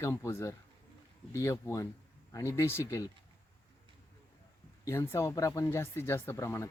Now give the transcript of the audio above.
Composer, DF1 आणि देशी kelp यांचा वापर आपण जास्तीत जास्त प्रमाणात.